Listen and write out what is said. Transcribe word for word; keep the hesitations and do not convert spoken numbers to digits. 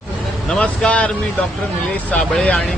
नमस्कार, मी डॉक्टर निलेश साबळे आणि.